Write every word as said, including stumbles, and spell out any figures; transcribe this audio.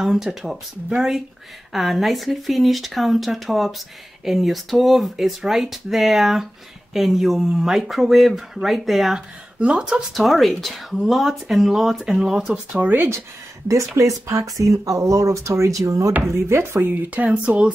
Countertops, very uh, nicely finished countertops, and your stove is right there, and your microwave right there. Lots of storage, lots and lots and lots of storage. This place packs in a lot of storage, you'll not believe it, for your utensils.